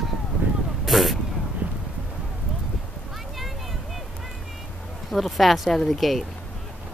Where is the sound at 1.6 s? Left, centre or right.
Right.